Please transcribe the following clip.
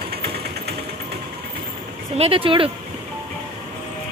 సుమేధ చూడు.